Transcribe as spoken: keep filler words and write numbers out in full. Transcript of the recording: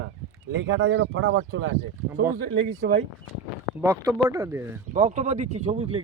লেখাটা যেন ফটাফট চলে আসে। সবুজ লিখিস তো ভাই। বক্তব্যটা দিয়ে। বক্তব্য দিচ্ছি, সবুজ।